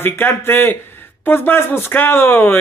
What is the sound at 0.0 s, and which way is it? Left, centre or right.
Speech, left.